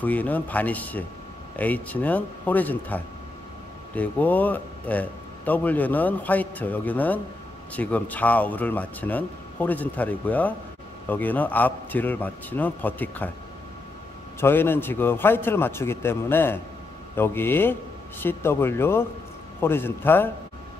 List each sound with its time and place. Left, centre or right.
0.0 s a man's voice: centre
14.4 s a man's voice: centre